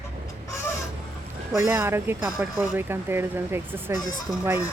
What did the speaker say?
ಒಳ್ಳೆಯ ಆರೋಗ್ಯ ಕಾಪಾಡ್ಕೊಳ್ಬೇಕಂತ ಹೇಳಿದಂದರೆ ಎಕ್ಸಸೈಸಸ್ ತುಂಬ.